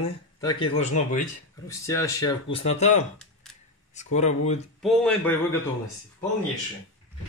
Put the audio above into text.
Так и должно быть. Хрустящая вкуснота скоро будет в полной боевой готовности. В полнейшей.